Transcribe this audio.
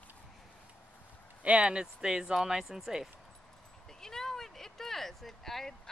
And it stays all nice and safe. You know, it does.